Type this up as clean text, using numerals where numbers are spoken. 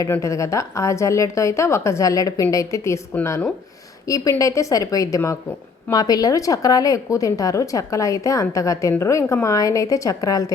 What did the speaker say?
ఉంటుంది కదా, ఆ జల్లెడతో అయితే ఒక జల్లెడ పిండి అయితే తీసుకున్నాను. ఈ పిండి అయితే సరిపోయిద్ది మాకు. మా పిల్లలు చక్రాలే ఎక్కువ తింటారు, చెక్కలు అయితే అంతగా తినరు. ఇంకా మా ఆయన అయితే చక్రాలు.